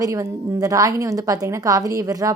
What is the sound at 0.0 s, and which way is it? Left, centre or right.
A woman's voice, right.